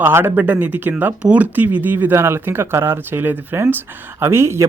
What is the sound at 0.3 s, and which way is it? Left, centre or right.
Speech, right.